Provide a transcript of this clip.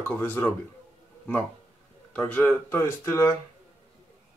Takowe zrobię. No. Także to jest tyle.